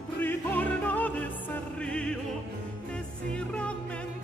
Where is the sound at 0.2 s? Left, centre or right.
Centre.